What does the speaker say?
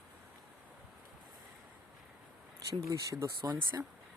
Чим ближче до сонця,